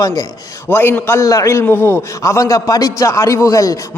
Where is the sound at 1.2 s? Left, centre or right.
Left.